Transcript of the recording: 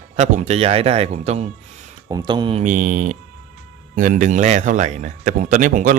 ถ้าผมจะย้ายได้ผมต้องมี เงินดึงแร่เท่าไหร่นะแต่ผมตอนนี้ผมก็